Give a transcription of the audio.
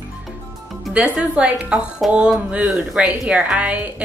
This is like a whole mood right here. I